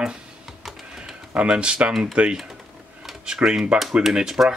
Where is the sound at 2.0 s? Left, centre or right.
Centre.